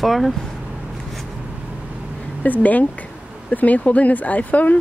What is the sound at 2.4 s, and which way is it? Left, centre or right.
Speech, left.